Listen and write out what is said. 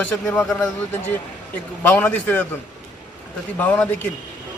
दहशत निर्माण करण्याची त्यांची एक भावना दिसते त्यातून, तर ती भावना देखील.